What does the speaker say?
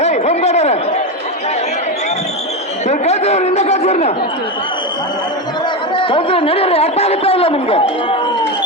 ಏಯ್ ಹೋಮ್ ಗಾರ್ಡರ ಕಳ್ಸಿವ್ರು, ಹಿಂದೆ ಕಳ್ಸಿವ್ರನ್ನ ಕಳ್ಸಿ ನಡೀರಿ. ಅರ್ಥ ಆಗುತ್ತಾ ಇಲ್ಲ ನಿಮ್ಗೆ?